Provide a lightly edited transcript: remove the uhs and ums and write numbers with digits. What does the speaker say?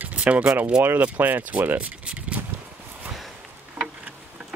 And we're going to water the plants with it.